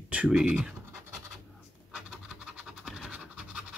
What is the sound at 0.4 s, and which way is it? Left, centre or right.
Speech, centre.